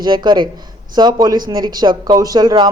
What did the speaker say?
विजय करे, सहपोलीस निरीक्षक कौशल राम.